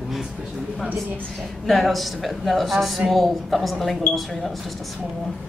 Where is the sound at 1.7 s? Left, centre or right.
Centre.